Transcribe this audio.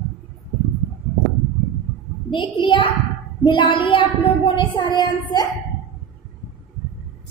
देख लिया, मिला लिया आप लोगों ने सारे आंसर।